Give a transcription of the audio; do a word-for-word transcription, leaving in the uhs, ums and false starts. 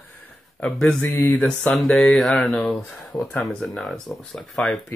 A busy this Sunday. I don't know what time is it now. It's almost like five p m.